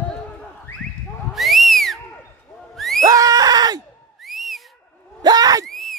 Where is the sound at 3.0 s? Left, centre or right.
Right.